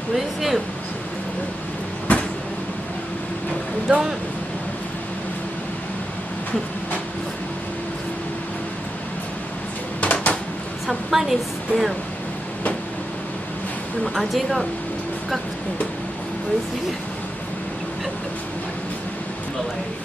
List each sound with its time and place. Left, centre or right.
0.1 s speech: centre
2.1 s vehicle: left
3.9 s speech: centre
9.9 s a sound: left
10.9 s a woman's voice: centre
14.0 s speech: centre